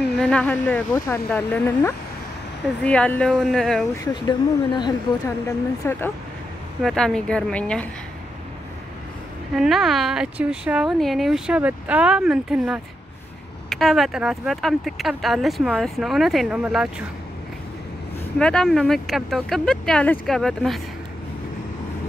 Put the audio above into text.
ምን ያህል ቦታ እንዳለን እና እዚህ ያለውን ውሾች ደግሞ ምን ያህል ቦታ እንደምንሰጠው በጣም ይገርመኛል። እና እቺ ውሻ አሁን የኔ ውሻ በጣም እንትን ናት፣ ቀበጥ ናት። በጣም ትቀብጣለች ማለት ነው። እውነቴን ነው የምላችሁ፣ በጣም ነው የምትቀብጠው። ቅብጥ ያለች ቀበጥ ናት።